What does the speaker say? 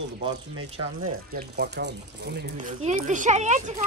Oldu. Bartu mekanda ya. Gel bir bakalım. Bu ne? Dışarıya çık.